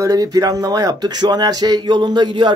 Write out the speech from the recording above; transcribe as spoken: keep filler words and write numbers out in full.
Böyle bir planlama yaptık. Şu an her şey yolunda gidiyor.